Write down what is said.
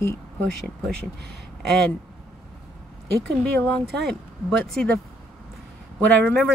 Keep pushing, pushing. And it can be a long time. But see, what I remember